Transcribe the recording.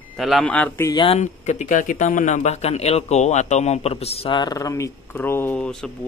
Dalam artian ketika kita menambahkan elko atau memperbesar mikro